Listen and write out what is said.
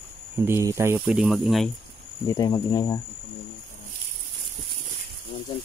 Hindi tayo pwedeng mag-ingay. Hindi tayo mag-ingay ha. Nandyan.